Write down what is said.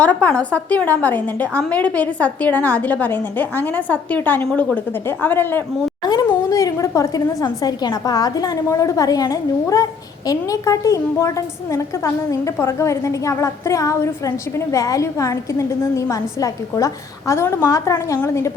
ഉറപ്പാണോ? സത്യം ഇടാൻ പറയുന്നുണ്ട്. അമ്മയുടെ പേര് സത്യം ഇടാൻ ആദില പറയുന്നുണ്ട്. അങ്ങനെ സത്യം ഇട്ട് അനുമോള് കൊടുക്കുന്നുണ്ട്. അവരെല്ലാം അങ്ങനെ മൂന്നുപേരും കൂടെ പുറത്തിരുന്ന് സംസാരിക്കുകയാണ്. അപ്പോൾ ആദില അനുമോളോട് പറയാണ്, നൂറ എന്നെക്കാട്ടി ഇമ്പോർട്ടൻസ് നിനക്ക് തന്ന് നിന്റെ പുറകെ വരുന്നുണ്ടെങ്കിൽ അവൾ അത്രയും ആ ഒരു ഫ്രണ്ട്ഷിപ്പിന് വാല്യൂ കാണിക്കുന്നുണ്ടെന്ന് നീ മനസ്സിലാക്കിക്കോളാം. അതുകൊണ്ട് മാത്രമാണ് ഞങ്ങൾ നിന്റെ